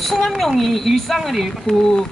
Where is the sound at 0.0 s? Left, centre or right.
Centre.